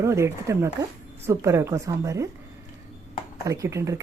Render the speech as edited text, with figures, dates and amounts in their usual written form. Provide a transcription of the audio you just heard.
அதை எடுத்துட்டோம்னாக்கா சூப்பராக இருக்கும் சாம்பார். கலக்கிட்டு.